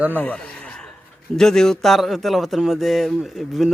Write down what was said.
ধন্যবাদ। যদিও তার তেলাওয়াতের মধ্যে বিভিন্ন।